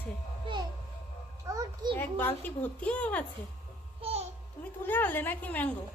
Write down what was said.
এক বালতি ভর্তি হয়ে গেছে। তুমি তুলে আনলে নাকি ম্যাঙ্গো?